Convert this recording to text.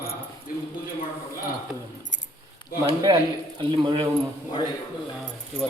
ನಿಮ್ದು ಪೂಜೆ ಮಾಡ್ಕೊಡ್ಲಾ? ಮಂಡೆ ಅಲ್ಲಿ ಅಲ್ಲಿ ಮಳೆ ಇವತ್ತು.